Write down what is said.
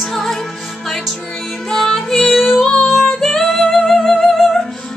Time I dream that you are there.